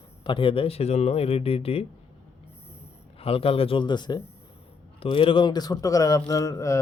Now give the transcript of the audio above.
পাঠিয়ে দেয়, সেজন্য এলইডিটি হালকা হালকা জ্বলতেছে। তো এরকম একটি ছোট্ট কারেন্ট আপনার।